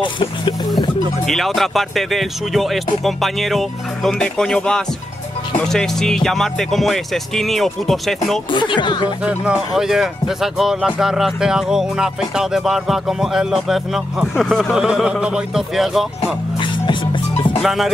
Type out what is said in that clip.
Y la otra parte del suyo es tu compañero. ¿Dónde coño vas? No sé si llamarte como es, skinny o puto sezno. Entonces no, oye, te saco las garras, te hago un afeitado de barba como el López, no. Oye, loco, voy todo ciego. La nariz.